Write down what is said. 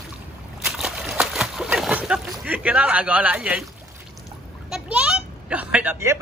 Cái đó là gọi là cái gì? Đập dép. Trời, đập dép.